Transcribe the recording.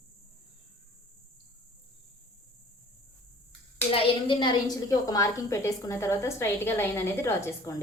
ఇలా 8.5 ఇంచులకి ఒక మార్కింగ్ పెట్టేసుకున్న తర్వాత స్ట్రైట్గా లైన్ అనేది డ్రా చేసుకోండి.